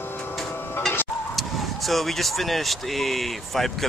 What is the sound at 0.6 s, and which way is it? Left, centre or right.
Tick-tock, left.